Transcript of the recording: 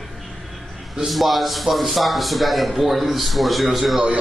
This is why this fucking soccer so goddamn boring. Look at the score, 0-0.